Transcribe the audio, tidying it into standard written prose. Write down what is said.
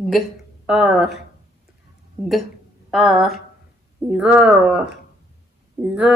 G, R, G, R, G, G.